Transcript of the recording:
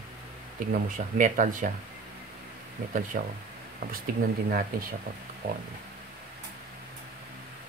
Tignan mo siya. Metal siya. Metal siya, oh. Tapos tignan din natin siya pag on.